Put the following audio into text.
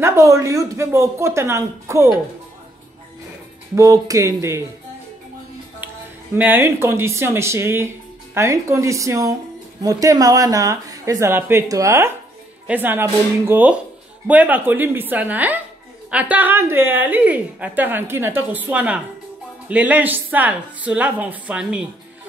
Na ba Hollywood mpe bokota na nko, bokende, mais à une condition, mes chéris, à une condition: Motema wana ezala peto, hein? Ezala na bolingo, boyeba kolimbisana, hein? Ata rando eyali, ata rancune, ata koswana, les linges sales se lavent en famille.